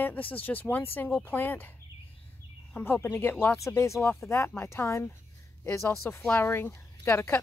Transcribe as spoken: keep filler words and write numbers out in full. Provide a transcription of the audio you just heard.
This is just one single plant. I'm hoping to get lots of basil off of that. My thyme is also flowering. I've got to cut